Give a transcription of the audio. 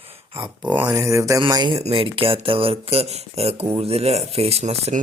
അപ്പോൾ അനധികൃതമായി മേടിക്കാത്തവർക്ക് കൂടുതൽ ഫേസ് മസിലും.